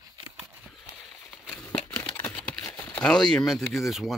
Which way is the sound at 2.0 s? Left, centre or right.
Left.